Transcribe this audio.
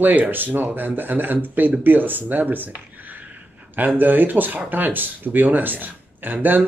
Players, you know, and pay the bills and everything. And it was hard times, to be honest. Yeah. And then